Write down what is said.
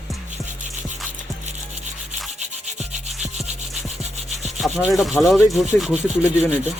আপনারা এটা ভালোভাবেই ঘষে ঘষে তুলে দিবেন এটা।